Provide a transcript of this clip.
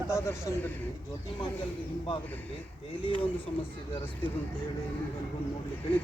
ದರ್ಶನದಲ್ಲಿ ಜ್ಯೋತಿ ಮಾಂಗಲ್ಯದ ಹಿಂಭಾಗದಲ್ಲಿ ತೇಲಿ ಒಂದು ಸಮಸ್ಯೆ ಇದೆ ರಸ್ತೆದು ಅಂತ ಹೇಳಿ ನಿಮ್ಗೊಂದು ಬಂದು ನೋಡ್ಲಿಕ್ಕೆ.